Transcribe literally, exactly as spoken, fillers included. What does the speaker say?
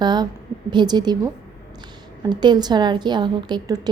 ভেজে দিব, মানে তেল ছাড়া আর কি, হালকা একটু।